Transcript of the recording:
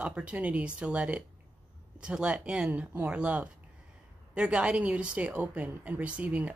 Opportunities to let in more love. They're guiding you to stay open and receiving.